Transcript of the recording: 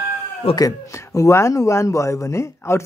Okay, 1 1 भयो भने।